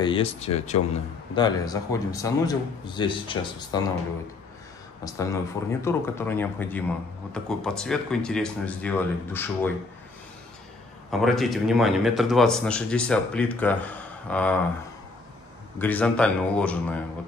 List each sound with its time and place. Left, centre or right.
0.0 s a man's voice: centre
5.0 s a man's voice: centre
11.1 s speech: centre
15.8 s speech: centre